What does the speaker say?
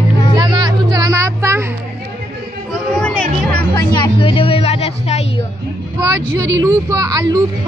Tutta la mappa. Comune di Campagnatico, dove vado a stare io. Poggio di Lupo al Lupo.